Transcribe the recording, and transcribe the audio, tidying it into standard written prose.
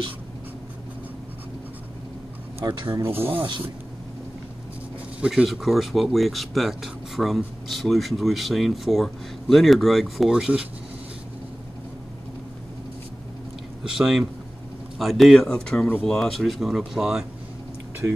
Our terminal velocity, which is of course what we expect from solutions we've seen for linear drag forces. The same idea of terminal velocity is going to apply to